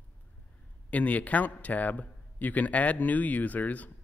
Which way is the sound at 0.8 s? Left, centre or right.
Left.